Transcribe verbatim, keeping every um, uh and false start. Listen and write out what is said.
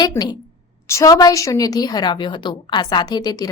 છ બાય શૂન્યથી હરાવ્યો હતો. આ સાથે તે.